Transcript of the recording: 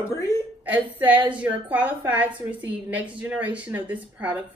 Upgrade? It says you're qualified to receive next generation of this product.